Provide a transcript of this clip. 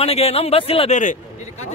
ಮನೆಗೆ, ನಮ್ಮ ಬಸ್ ಇಲ್ಲ ಬೇರೆ.